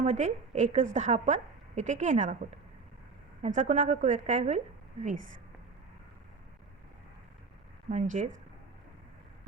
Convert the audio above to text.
मध्ये एकच 10 आपण इथे घेणार आहोत. यांचा गुणाकार करूयात, काय होईल? 20. म्हणजेच.